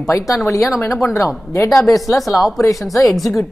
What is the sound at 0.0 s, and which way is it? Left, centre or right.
A woman's voice, left.